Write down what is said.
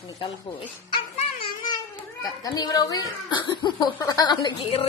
Ni kalbo eh. Kani bro wi. Mura na nag.